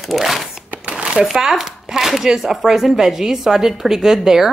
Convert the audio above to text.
Florets. So 5 packages of frozen veggies. So I did pretty good there.